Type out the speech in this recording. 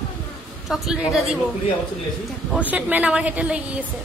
Chocolate এটা দিব। ও shit man, আমার হেঁটে লেগে গেছে।